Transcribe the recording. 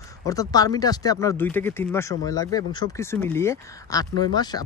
অর্থাৎ পারমিট আসতে আপনার 2 থেকে 3 মাস সময় লাগবে এবং সব কিছু মিলিয়ে 8-9 মাস।